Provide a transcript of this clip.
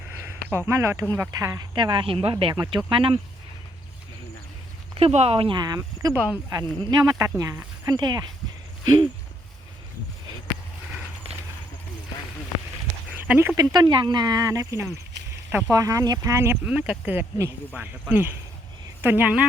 ออกมาเลาะทุ่งเลาะทาแต่ว่าเห็นบ่แบกมาจุกมานำ คือบ่เอาหญ้าคือบ่เอาอันแนวมาตัดหญ้าคันแท้ อันนี้ก็เป็นต้นยางนานะพี่น้องแต่พอหาเน็บหาเน็บมันก็เกิดนี่ อยู่บ้านแล้ว นี่ต้นยางนา